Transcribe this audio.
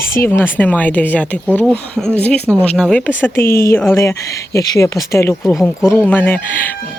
В нас немає де взяти кору. Звісно, можна виписати її, але якщо я постелю кругом кору, у мене